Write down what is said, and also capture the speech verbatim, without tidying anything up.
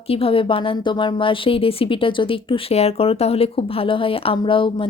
কীভাবে বানান তোমার মা, সেই রেসিপিটা যদি একটু শেয়ার করো তাহলে খুব ভালো হয়, আমরাও মানে।